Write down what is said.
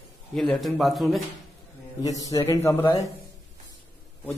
ये latrine bathroom है, ये सेकंड कमरा है। और।